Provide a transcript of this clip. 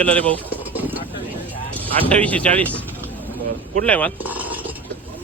गेला रे भाऊ? 2840. बरं, कुठला आहे माल?